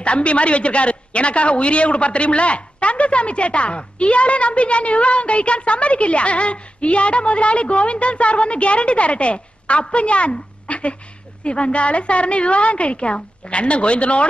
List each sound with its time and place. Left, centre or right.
0.0 s a woman's voice: left